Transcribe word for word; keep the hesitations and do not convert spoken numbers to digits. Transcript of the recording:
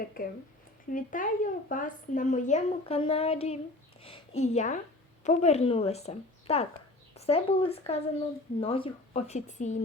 Вітаю вас на моєму каналі. І я повернулася. Так, це було сказано мною офіційно.